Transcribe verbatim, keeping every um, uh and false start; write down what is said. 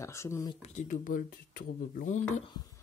Alors, je vais me mettre petit deux bols de tourbe blonde.